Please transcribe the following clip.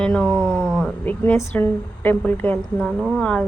నేను విఘ్నేశ్వరుని టెంపుల్కి వెళ్తున్నాను. ఆ.